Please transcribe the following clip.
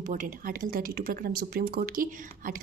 Important. Article 32 ప్రకారం సుప్రీంకోర్టుకి, article